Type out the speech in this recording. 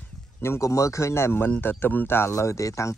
ខ្ញុំក៏មើលឃើញដែរមិនតែទឹមតែឥឡូវទេតាំង។